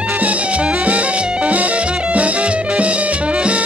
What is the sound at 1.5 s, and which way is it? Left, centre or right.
Music, right.